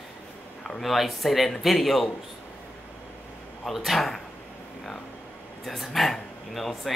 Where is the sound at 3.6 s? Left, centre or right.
Centre.